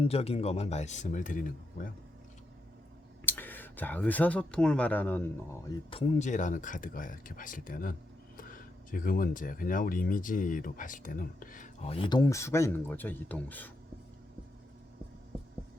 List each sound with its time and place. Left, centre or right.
0.0 s speech: left
3.2 s speech: centre
5.9 s speech: left; by 13.7 s centre